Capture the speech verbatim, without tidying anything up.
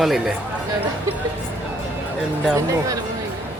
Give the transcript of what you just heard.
ല്ലേ? എന്റെ അമ്മ.